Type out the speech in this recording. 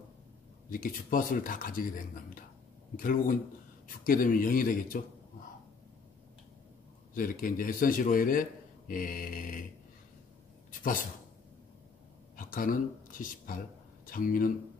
이렇게 주파수를 다 가지게 되는 겁니다. 결국은 죽게 되면 0이 되겠죠. 그래서 이렇게 이제 essential oil의 주파수, 박하는 78, 장미는